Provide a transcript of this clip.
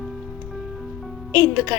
ఎందుకంటే.